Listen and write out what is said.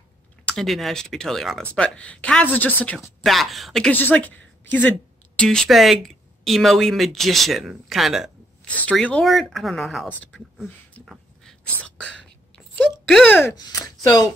Inesh, to be totally honest. But Kaz is just such a bad, like, it's just like, he's a douchebag, emo-y magician kind of street lord. I don't know how else to pronounce. So good. So good. So